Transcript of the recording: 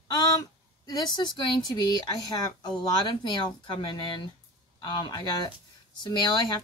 This is going to be, I have a lot of mail coming in. I got some mail I have